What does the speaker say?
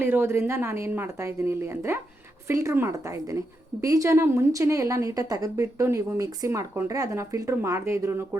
ಇರೋದ್ರಿಂದ ನಾನು ಏನು ಮಾಡ್ತಾ ಇದ್ದೀನಿ ಇಲ್ಲಿ ಅಂದರೆ ಫಿಲ್ಟ್ರ್ ಮಾಡ್ತಾ ಇದ್ದೀನಿ. ಬೀಜನ ಮುಂಚೆನೇ ಎಲ್ಲ ನೀಟಾಗಿ ತೆಗೆದುಬಿಟ್ಟು ನೀವು ಮಿಕ್ಸಿ ಮಾಡಿಕೊಂಡ್ರೆ ಅದನ್ನು ಫಿಲ್ಟ್ರ್ ಮಾಡದೇ ಇದ್ರೂ ಕೂಡ.